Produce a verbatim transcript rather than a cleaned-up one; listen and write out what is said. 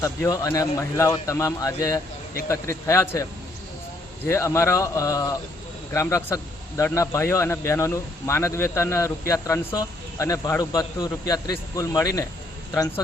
સભ્યો અને મહિલાઓ તમામ આજે એકત્રિત થયા છે, જે અમારો અ, ગ્રામરક્ષક દળના ભાઈઓ અને બહેનોનું માનદ વેતન રૂપિયા ત્રણસો અને ભાડું ભથ્થું રૂપિયા ત્રીસ, કુલ મળીને ત્રણસો.